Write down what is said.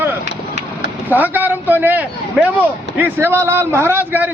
సహకారంతోనే మేము ఈ సేవాలాల్ మహారాజ్ గారి.